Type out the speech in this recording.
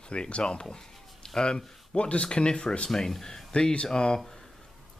For the example. What does coniferous mean? These are